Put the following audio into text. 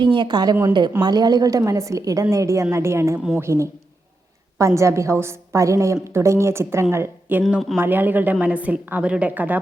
ചുരുങ്ങിയ കാലം കൊണ്ട് മലയാളികളുടെ മനസ്സിൽ ഇടം നേടിയ നടിയാണ് മോഹിനി. പഞ്ചാബി ഹൗസ്, പരിണയം തുടങ്ങിയ ചിത്രങ്ങൾ എന്നും മലയാളികളുടെ മനസ്സിൽ അവരുടെ.